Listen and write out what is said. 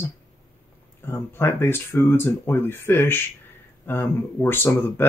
Plant-based foods and oily fish were some of the best.